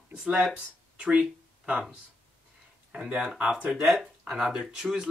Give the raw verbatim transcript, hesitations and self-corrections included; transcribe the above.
slaps, three thumbs. And then after that, another two